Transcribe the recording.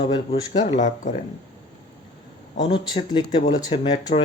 Nobel পুরস্কার লাভ করেন। অনুচ্ছেদ লিখতে বলেছে মেট্রো।